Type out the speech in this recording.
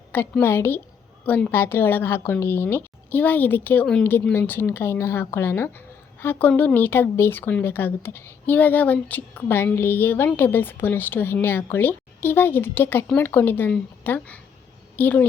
Cut ಮಾಡಿ ಒಂದು ಪಾತ್ರೆ ಒಳಗೆ ಹಾಕ್ಕೊಂಡಿದ್ದೀನಿ. ಇವಾಗ ಇದಕ್ಕೆ ಒಣಗಿದ ಮೆಣಸಿನ್ಕಾಯಿನ ಹಾಕ್ಕೊಳ್ಳೋಣ. ಹಾಕ್ಕೊಂಡು ನೀಟಾಗಿ ಬೇಯಿಸ್ಕೊಳ್ಬೇಕಾಗುತ್ತೆ. ಇವಾಗ ಒಂದು ಚಿಕ್ಕ ಬಾಣಲಿಗೆ 1 ಟೇಬಲ್ ಸ್ಪೂನಷ್ಟು ಎಣ್ಣೆ ಹಾಕ್ಕೊಳ್ಳಿ. ಇವಾಗ ಇದಕ್ಕೆ ಕಟ್ ಮಾಡ್ಕೊಂಡಿದ್ದಂಥ ಈರುಳ್ಳಿ.